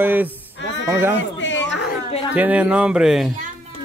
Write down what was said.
Es, ¿cómo se llama? Tiene nombre.